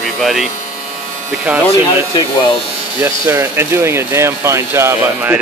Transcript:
Everybody. The Learning how to TIG weld. Yes, sir. And doing a damn fine job, I might